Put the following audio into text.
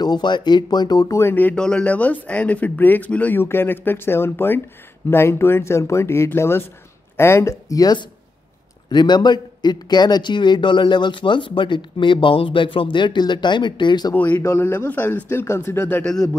8.02 and $8 levels, and if it breaks below, you can expect 7.92 and 7.8 levels. And yes, remember, it can achieve $8 levels once, but it may bounce back from there. Till the time it trades above $8 levels, I will still consider that as a